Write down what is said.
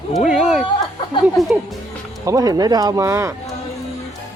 อุ้ยเอ้ย เขามาเห็นแม่ดาวมา